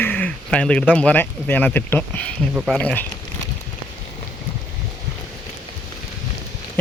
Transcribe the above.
பயந்துக்கிட்டு தான் போகிறேன். இது ஏன்னா திட்டும். இப்போ பாருங்கள்.